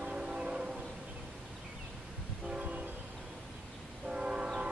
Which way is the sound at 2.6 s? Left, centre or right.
Right.